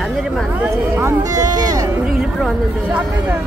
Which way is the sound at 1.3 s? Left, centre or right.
Right.